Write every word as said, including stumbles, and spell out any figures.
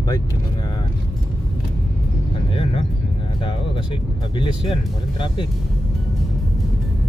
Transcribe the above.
Bike yung mga ano yun, no? Mga tao kasi mabilis yan, walang traffic.